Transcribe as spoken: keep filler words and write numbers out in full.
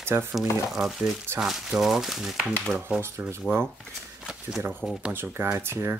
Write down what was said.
Definitely a big top dog, and it comes with a holster as well. You get a whole bunch of guides here.